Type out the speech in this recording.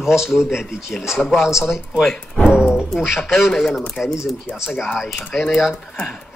Hoos loo daadejiyay laisla go'aansaday oo uu shaqaynayana mechanismkii asaga ahaa ay shaqaynayaan.